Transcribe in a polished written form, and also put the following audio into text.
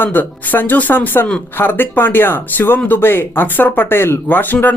Sanju Samson, Hardik Pandya, Shivam Dube, Axar Patel, Washington.